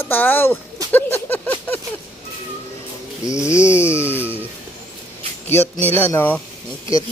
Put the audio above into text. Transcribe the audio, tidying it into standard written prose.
Tao. Eee. Cute nila, no? Ang cute.